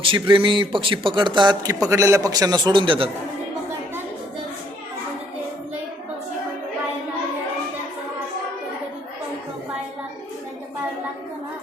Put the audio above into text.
पक्षीप्रेमी पक्षी पकडतात की पकडलेल्या पक्ष्यांना सोडून देतात? म्हणजे पकडतात जर म्हणजे ते लई पक्षी म्हणजे पाय लागले आणि त्यांचं हात कधी कधी पंख पाय त्यांच्या पायाला लागतो ना.